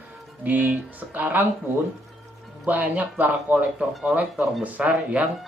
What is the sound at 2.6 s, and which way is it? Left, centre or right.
Speech, right.